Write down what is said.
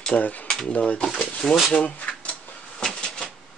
Так, давайте посмотрим.